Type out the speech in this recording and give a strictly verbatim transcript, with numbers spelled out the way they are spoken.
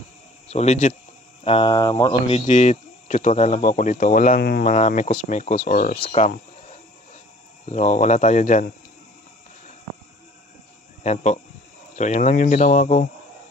So legit, uh, more on legit tutorial lang po ako dito. Walang mga mekos-mekos or scam. So wala tayo dyan. Yan po. So yan lang yung ginawa ko.